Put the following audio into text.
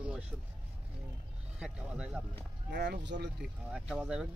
একটা বাজাই লাভ নাই। না, আমি হুসাল। একটা বাজাই।